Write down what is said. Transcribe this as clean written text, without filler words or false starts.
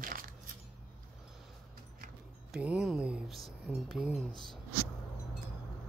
Bean leaves and beans.